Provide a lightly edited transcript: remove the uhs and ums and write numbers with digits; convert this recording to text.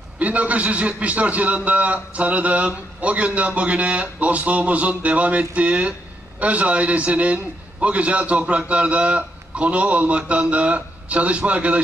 1974 yılında tanıdığım, o günden bugüne dostluğumuzun devam ettiği Öz ailesinin bu güzel topraklarda konuğu olmaktan da çalışma arkadaşı.